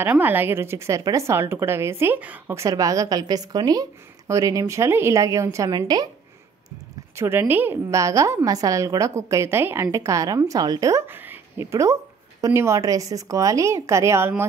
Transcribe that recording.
అలాగే రుచికి సరిపడా సాల్ట్ కూడా వేసి ఒకసారి బాగా కలిపేసుకొని ఓ 2 నిమిషాలు ఇలాగే ఉంచామంటే చూడండి బాగా మసాలాలు కూడా కుక్ అవుతాయి, అంటే కారం, సాల్ట్. ఇప్పుడు కొన్ని వాటర్ వేసేసుకోవాలి. Curry almost.